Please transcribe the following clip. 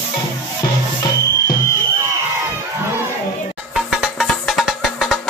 (no speech)